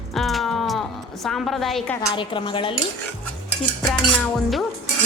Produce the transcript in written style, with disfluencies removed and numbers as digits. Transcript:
ಸಾಂಪ್ರದಾಯಿಕ ಕಾರ್ಯಕ್ರಮಗಳಲ್ಲಿ ಚಿತ್ರಾನ್ನ ಒಂದು.